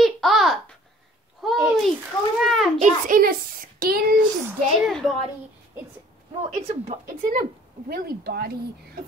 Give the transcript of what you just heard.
Up. Holy crap! It's in a skinned dead body. It's in a really body.